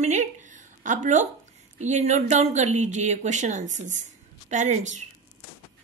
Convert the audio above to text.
Minute, आप लोग ये नोट डाउन कर लीजिए question answers, parents.